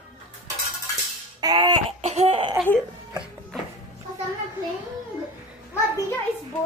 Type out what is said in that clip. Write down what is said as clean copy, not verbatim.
Because I'm not playing. My video is boring.